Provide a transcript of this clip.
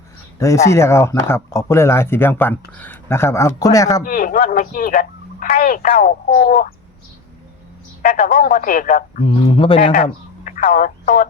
เดี๋ยว FC เรียกเอานะครับ ขอบคุณหลายๆที่แบ่งปันนะครับเอาคุณแม่ครับ งวดเมื่อกี้ก็ไทยเก้าคู่ แต่ก็วงบ่ถืกดอก ไม่เป็นหยังครับ เขาโตด